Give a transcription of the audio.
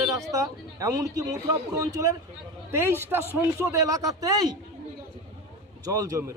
রাস্তা, এমনকি মথুরাপুর অঞ্চলের 23টা সংসদ এলাকাতেই জল জমে।